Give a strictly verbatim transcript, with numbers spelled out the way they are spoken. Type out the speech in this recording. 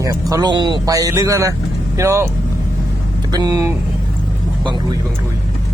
ครับเขาลงไปลึกแล้วนะพี่น้อง จะเป็น บางรุยบางรุย